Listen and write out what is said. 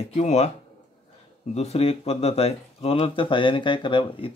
किंवा दुसरी एक पद्धत आहे, रोलरच्या साहाय्याने काय करावं.